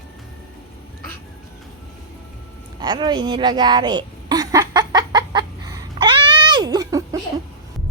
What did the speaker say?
Aroy, nilagari. Aray!